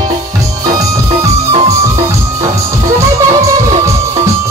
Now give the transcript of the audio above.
সবাই তালে তালে।